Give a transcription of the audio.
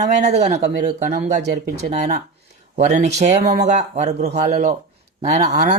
ఘనమైనది కనుక మీరు ఘనంగా జరిపించిన ఆయన వారిని క్షేమముగా వారి గృహాలలో నాయన.